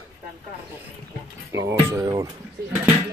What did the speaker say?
No se on.